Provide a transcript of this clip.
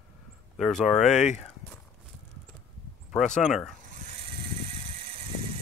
There's our A. Press enter.